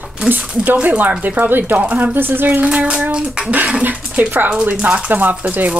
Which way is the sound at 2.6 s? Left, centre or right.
Right.